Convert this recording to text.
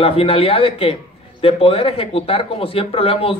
La finalidad de que de poder ejecutar, como siempre lo hemos